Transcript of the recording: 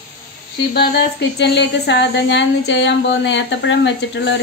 ഷീബാദാസ് കിച്ചണിലേക്ക് സ്വാഗതം. ഞാൻ ഇന്ന് ചെയ്യാൻ പോകുന്ന ഏത്തപ്പഴം വെച്ചിട്ടുള്ള ഒരു